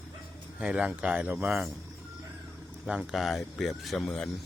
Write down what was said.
ให้ร่างกายเราบ้าง ร่างกายเปรียบเสมือน